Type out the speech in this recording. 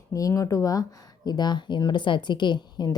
നീ ഇങ്ങോട്ട് വാ, ഇതാ നമ്മുടെ സച്ചിക്ക്.